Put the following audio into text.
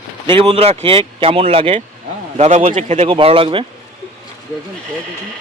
দেখি বন্ধুরা খেয়ে কেমন লাগে। দাদা বলছে খেতে খুব ভালো লাগবে। দেখুন, খেয়ে দেখুন।